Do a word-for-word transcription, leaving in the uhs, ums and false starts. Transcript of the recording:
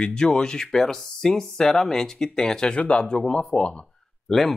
Vídeo de hoje, espero sinceramente que tenha te ajudado de alguma forma. Lembrando